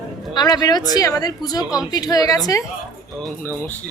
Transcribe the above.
আমরা বেরোচ্ছি, আমাদের পুজো কমপ্লিট হয়ে গেছে।